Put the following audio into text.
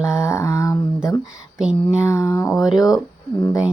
ഇതും. പിന്നെ ഓരോ.